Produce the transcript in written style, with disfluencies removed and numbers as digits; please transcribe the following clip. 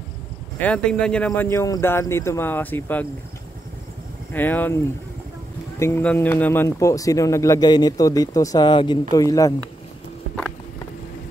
Ayan, tingnan nyo naman yung daan dito mga kasipag. Ayan. Tingnan nyo naman po sino naglagay nito dito sa Gintoylan.